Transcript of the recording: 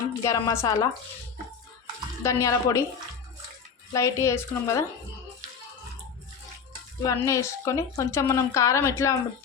గరం మసాలా, ధనియాల పొడి లైట్గా వేసుకున్నాం కదా. ఇవన్నీ వేసుకొని కొంచెం మనం కారం ఎట్లా.